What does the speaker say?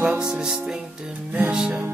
Closest thing to dementia.